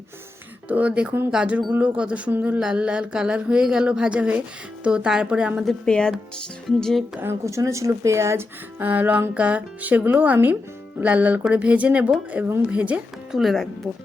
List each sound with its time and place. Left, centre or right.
0.7 s speech: centre
2.6 s speech: centre
5.6 s speech: centre
7.4 s speech: right
8.8 s speech: right
13.3 s speech: centre